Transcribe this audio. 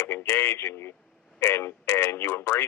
Engage and you embrace.